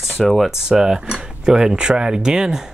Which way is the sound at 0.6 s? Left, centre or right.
Centre.